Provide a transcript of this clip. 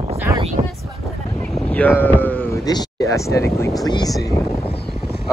Sorry. Yo, this shit aesthetically pleasing.